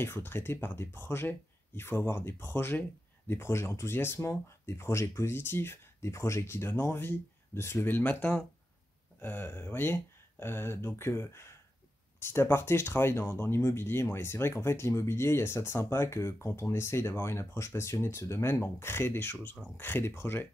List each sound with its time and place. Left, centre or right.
0.0 s speech: left